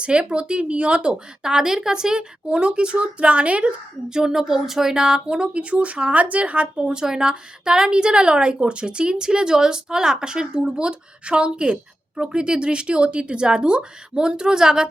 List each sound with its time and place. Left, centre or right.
0.0 s speech: centre
1.1 s a woman's voice: centre